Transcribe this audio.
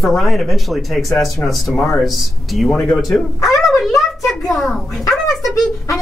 If Orion eventually takes astronauts to Mars, do you want to go too? Elmo would love to go. Elmo wants to be an